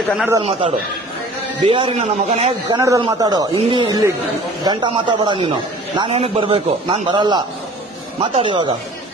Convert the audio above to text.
ಕನ್ನಡದಲ್ಲಿ ಮಾತಾಡು. ಬಿಹಾರಿ ನನ್ನ ಮಗನೇ, ಕನ್ನಡದಲ್ಲಿ ಮಾತಾಡು. ಹಿಂದಿ ಇಲ್ಲಿ ಗಂಟ ಮಾತಾಡಬೇಡ ನೀನು. ನಾನೇನಕ್ಕೆ ಬರಬೇಕು? ನಾನು ಬರಲ್ಲ. ಮಾತಾಡು ಇವಾಗ.